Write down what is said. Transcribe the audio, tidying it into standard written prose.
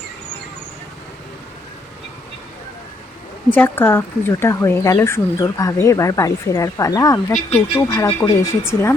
যাক, পুজোটা হয়ে গেল সুন্দরভাবে। এবার বাড়ি ফেরার পালা। আমরা টোটো ভাড়া করে এসেছিলাম।